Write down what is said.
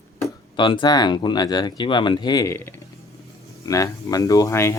ตอนสร้างคุณอาจจะคิดว่ามันเท่ นะ มันดูไฮ